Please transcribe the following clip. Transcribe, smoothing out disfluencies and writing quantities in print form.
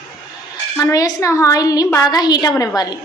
మనం వేసిన ఆయిల్ని బాగా హీట్ అవ్వనివ్వాలి.